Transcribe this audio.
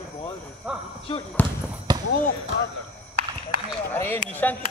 अरे निशांत.